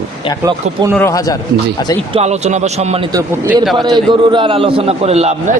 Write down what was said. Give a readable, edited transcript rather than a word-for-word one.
1,15,000। জি। আচ্ছা, একটু আলোচনা বা সম্মানিত প্রত্যেকটা এরপরে এই গরুর আর আলোচনা করে লাভ নাই।